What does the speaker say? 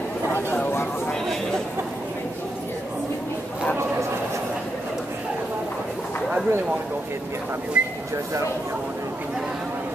I know, I don't have. I really want to go ahead and get my plea, Judge. I don't want to opinion.